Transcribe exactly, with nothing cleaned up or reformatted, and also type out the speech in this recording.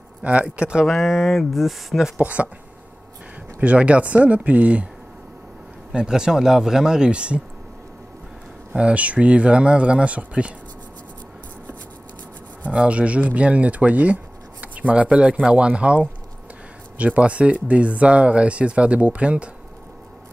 À quatre-vingt-dix-neuf pour cent. Puis je regarde ça, là, puis l'impression a l'air vraiment réussie. Euh, je suis vraiment, vraiment surpris. Alors, j'ai juste bien le nettoyer. Je me rappelle avec ma Wanhao, j'ai passé des heures à essayer de faire des beaux prints.